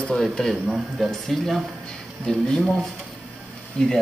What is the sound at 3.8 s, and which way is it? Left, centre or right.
Speech, centre.